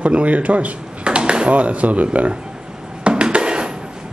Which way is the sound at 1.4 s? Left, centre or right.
Right.